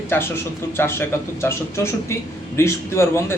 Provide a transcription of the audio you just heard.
470, 471, 464। বৃহস্পতিবার বন্ধ।